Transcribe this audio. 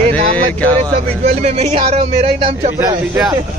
नाम मत सब विजुअल में मैं ही आ रहा हूँ, मेरा ही नाम छप रहा है।